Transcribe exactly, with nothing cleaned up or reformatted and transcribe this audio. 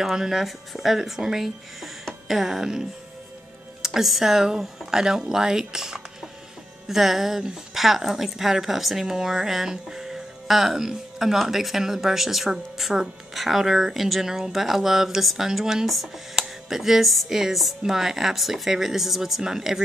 On enough of it for me. Um, so I don't like the I don't like the powder puffs anymore, and um, I'm not a big fan of the brushes for, for powder in general, but I love the sponge ones. But this is my absolute favorite. This is what's in my every